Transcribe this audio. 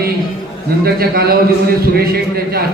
नंतरच्या कालावधीमध्ये सुरेश शेठ त्यांच्या.